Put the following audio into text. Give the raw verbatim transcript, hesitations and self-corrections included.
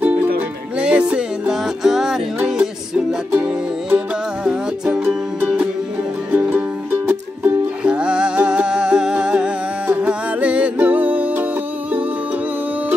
Blessela are Yesu la te bachan. Hallelujah.